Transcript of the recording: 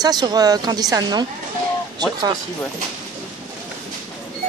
Ça sur Candysan, non? Je crois. Ouais, c'est possible, ouais.